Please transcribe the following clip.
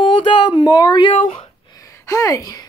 Hold up, Mario. Hey.